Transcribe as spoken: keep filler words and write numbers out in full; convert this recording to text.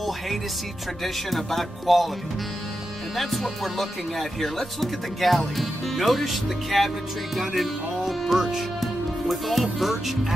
Haydocy tradition about quality. And that's what we're looking at here. Let's look at the galley. Notice the cabinetry done in all birch, with all birch.